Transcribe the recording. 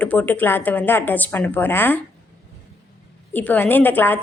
போட்டு கிளாத்தை வந்து அட்டாச் பண்ண போகிறேன். இப்போ வந்து இந்த கிளாத்.